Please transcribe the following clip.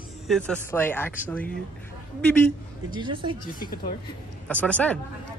It's a sleigh, actually. BB. Did you just say Juicy Couture? That's what I said.